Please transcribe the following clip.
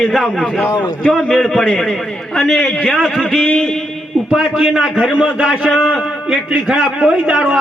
જાવું છે, ક્યાં મેળ પડે? અને જ્યાં સુધી ઉપાધ્યના ઘરમાં જાશે એટલી ખરા કોઈ દાડો.